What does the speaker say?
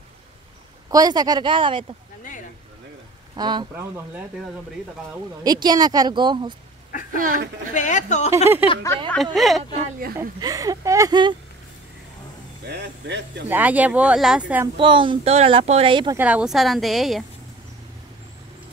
¿Cuál está cargada, Beto? La negra. La negra. Ah. Compramos unos lentes y una sombrillita cada uno. ¿Y quién la cargó? Beto. Beto, Natalia. La llevó, la zampó un toro a la pobre ahí para que la abusaran de ella.